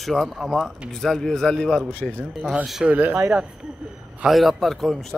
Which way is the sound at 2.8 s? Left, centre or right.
Right.